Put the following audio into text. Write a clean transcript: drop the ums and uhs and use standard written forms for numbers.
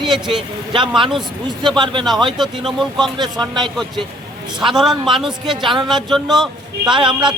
দিয়েছে যা মানুষ বুঝতে পারবে না, হয়তো তৃণমূল কংগ্রেস অন্যায় করছে, সাধারণ মানুষকে জানানোর জন্য তাই আমরা।